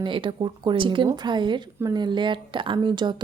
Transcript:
এটা কোট করে চিকেন ফ্রাইয়ের মানে লেয়ারটা আমি যত।